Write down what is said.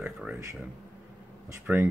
Decoration. A spring.